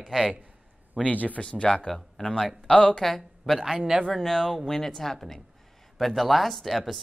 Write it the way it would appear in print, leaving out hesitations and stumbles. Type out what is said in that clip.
Hey, we need you for some Jocko. And I'm like, oh, okay. But I never know when it's happening. But the last episode,